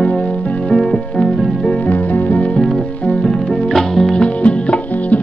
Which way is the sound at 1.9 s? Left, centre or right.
Left.